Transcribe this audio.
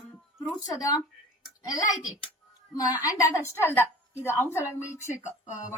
Fruits ಅದ, ಎಲ್ಲ ಐತಿ. ಅಂಡ್ ಅದಷ್ಟ ಅಲ್ದ, ಇದು ಅವ್ನ ಸಲುವಾಗಿ ಮಿಲ್ಕ್ ಶೇಕ್.